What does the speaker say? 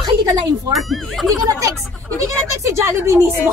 Hindi ka na-inform. Hindi ka na-text. Hindi ka na-text si Jollibee mismo.